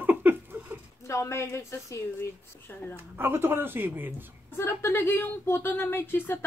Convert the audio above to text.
Hindi ako mahilig sa seaweeds. Siya lang. Ah, gusto ko ng seaweeds. Masarap talaga yung puto na may cheese sa